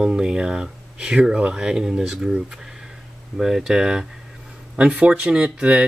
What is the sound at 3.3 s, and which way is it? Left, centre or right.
Speech, centre.